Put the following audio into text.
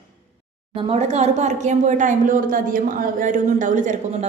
നമ്മ അവിടെ car park ചെയ്യാൻ പോയ ടൈമിൽ ഓർത്ത് അധികം ആരൊന്നും ഉണ്ടാവില്ല, തിരക്കൊന്നും ഉണ്ടാവില്ല.